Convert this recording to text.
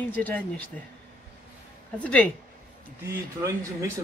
སྙིང་རྗེ་དྲག་ཉོས་ཏེ། ག་ཚོད་རེད། དེ་དུ་རང་གི་མིག་སི།